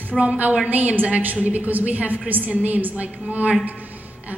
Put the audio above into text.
From our names, actually, because we have Christian names like Mark,